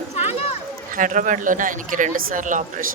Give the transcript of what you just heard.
హైదరాబాద్లోనే ఆయనకి 2 సార్లు ఆపరేషన్.